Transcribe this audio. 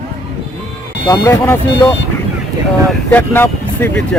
তো আমরা এখন আছি হলো টেকনাফ সি বিচে।